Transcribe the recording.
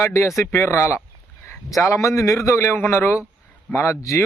DSC పేరు రాలా. చాలామంది నిరుద్యోగులు ఏమనుకున్నారు, మన